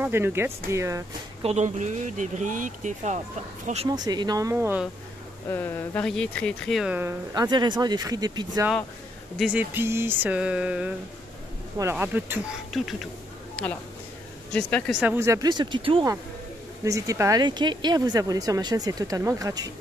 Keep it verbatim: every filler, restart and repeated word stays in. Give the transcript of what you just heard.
Des nuggets, des euh, cordons bleus, des briques, des... Enfin, franchement, c'est énormément euh, euh, varié, très très euh, intéressant. Des frites, des pizzas, des épices, euh, voilà, un peu de tout, tout, tout, tout. Voilà. J'espère que ça vous a plu ce petit tour. N'hésitez pas à liker et à vous abonner sur ma chaîne, c'est totalement gratuit.